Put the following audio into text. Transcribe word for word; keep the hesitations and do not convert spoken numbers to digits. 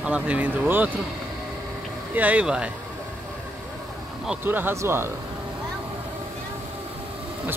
Olha lá vem vindo outro. E aí vai. É uma altura razoável. Mas